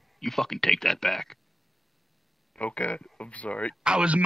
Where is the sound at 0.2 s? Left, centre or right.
Centre.